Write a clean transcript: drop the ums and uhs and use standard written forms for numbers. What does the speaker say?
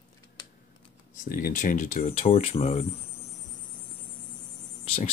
So you can change it to a torch mode. Which